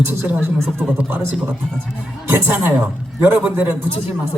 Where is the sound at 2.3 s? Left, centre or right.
Right.